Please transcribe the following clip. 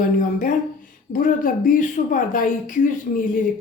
Kullanıyorum ben. Burada bir su bardağı 200 mililitre.